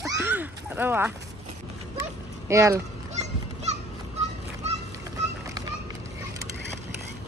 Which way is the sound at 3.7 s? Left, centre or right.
Right.